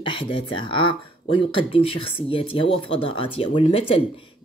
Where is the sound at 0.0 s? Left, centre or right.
Left.